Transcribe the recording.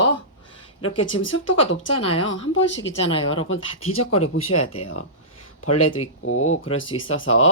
이렇게 지금 습도가 높잖아요. 한 번씩 있잖아요. 여러분 다 뒤적거려 보셔야 돼요. 벌레도 있고 그럴 수 있어서.